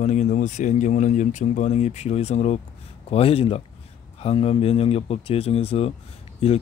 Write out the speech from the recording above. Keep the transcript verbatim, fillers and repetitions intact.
반응이 너무 센 경우는 염증 반응이 필요 이상으로 과해진다. 항암 면역요법제 중에서.